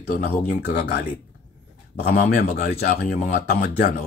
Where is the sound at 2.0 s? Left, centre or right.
Left.